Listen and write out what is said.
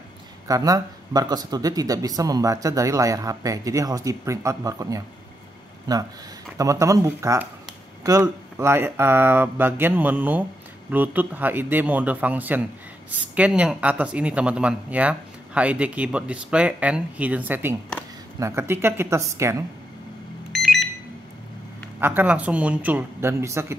Karena barcode 1D tidak bisa membaca dari layar HP, jadi harus di print out barcode-nya. Nah, teman-teman buka ke bagian menu Bluetooth HID mode function. Scan yang atas ini teman-teman ya, HID keyboard display and hidden setting. Nah, ketika kita scan akan langsung muncul dan bisa kita